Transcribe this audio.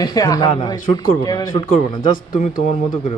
না না, শুট করবো না, শুট করবো না, জাস্ট তুমি তোমার মতো করে।